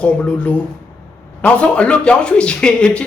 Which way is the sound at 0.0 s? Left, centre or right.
Centre.